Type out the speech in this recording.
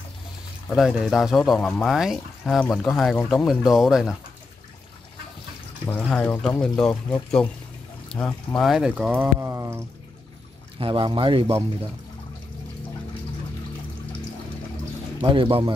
Ở đây thì đa số toàn là mái ha. Mình có hai con trống Indo ở đây nè, mình có hai con trống Indo nhốt chung ha. Mái này có hai ba máy ribbon gì đó, máy ribbon.